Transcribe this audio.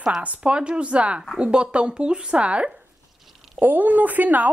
Faz? Pode usar o botão pulsar ou no final.